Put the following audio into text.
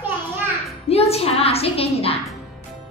钱呀！你有钱啊？谁给你的？